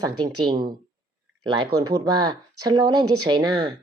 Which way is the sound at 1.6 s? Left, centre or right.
Right.